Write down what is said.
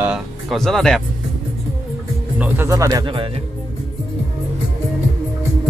Còn rất là đẹp. Nội thất rất là đẹp nha cả nhà nhé.